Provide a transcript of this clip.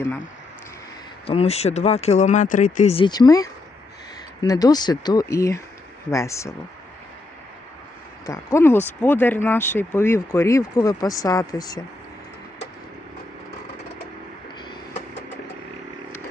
Тому що 2 кілометри йти з дітьми не досить то і весело. Так, он господар наш повів корівку випасатися.